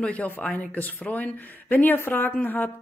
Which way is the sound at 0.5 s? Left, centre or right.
Left.